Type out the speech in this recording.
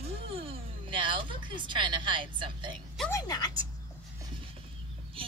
Ooh, now look who's trying to hide something. No, I'm not.